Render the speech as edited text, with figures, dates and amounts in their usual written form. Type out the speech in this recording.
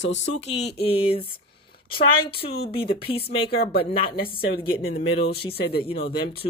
So Suki is trying to be the peacemaker, but not necessarily getting in the middle. She said that, you know, them two